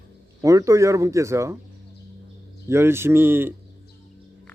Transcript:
오늘 또 여러분께서 열심히.